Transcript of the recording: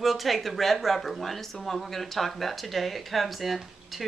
We'll take the red rubber one, is the one we're going to talk about today. It comes in two